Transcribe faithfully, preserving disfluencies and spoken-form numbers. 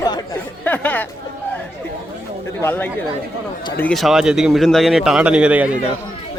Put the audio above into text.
সত্যি ভালো লাগছে দেখো। চারিদিকে সবাই আছে, এদিকে মিঠুন দাকে নিয়ে টানাটানি বেঁধে গেছে দেখো।